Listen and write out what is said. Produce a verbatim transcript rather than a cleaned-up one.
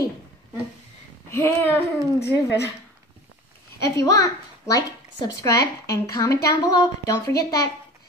If you want, like, subscribe, and comment down below. Don't forget that.